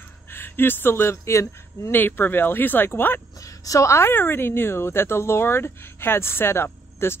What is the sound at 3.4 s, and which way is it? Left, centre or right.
Speech, left.